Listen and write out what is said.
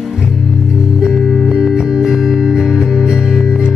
(no speech)